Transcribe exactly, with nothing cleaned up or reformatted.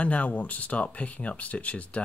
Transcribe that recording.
I now want to start picking up stitches down.